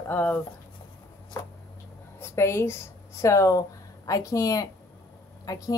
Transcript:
Of space, so I can't.